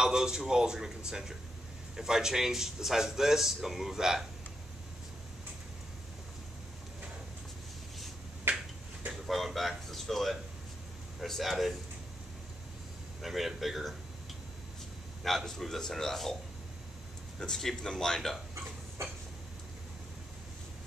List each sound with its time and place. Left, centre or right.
0.0 s speech: centre
8.5 s finger snapping: right
9.2 s a sound: centre
11.1 s a man's voice: centre
13.2 s speech: centre
15.2 s a man's voice: centre
17.4 s speech: centre